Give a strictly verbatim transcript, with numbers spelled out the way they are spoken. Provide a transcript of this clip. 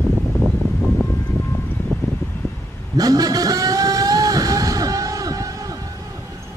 लंबा।